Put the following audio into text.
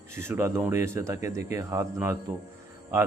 শিশুরা দৌড়ে এসে তাকে দেখে হাত নাড়ত। আর।